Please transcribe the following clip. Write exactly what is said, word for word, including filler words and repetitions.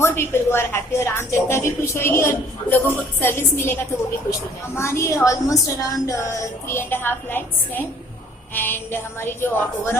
More people who are happy और आम जनता भी खुश होगी और लोगों को सर्विस मिलेगा तो वो भी खुश हो जाएगा। हमारी almost around three and half lakhs है एंड हमारी जो ओवरऑल।